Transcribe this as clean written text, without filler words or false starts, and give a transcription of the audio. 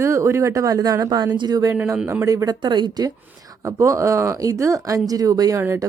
ഇത് ഒരു കട്ട വലുതാണ്, 15 രൂപയാണ് നമ്മുടെ ഇവിടുത്തെ റേറ്റ്. അപ്പോൾ ഇത് 5 രൂപയാണ് കേട്ടോ.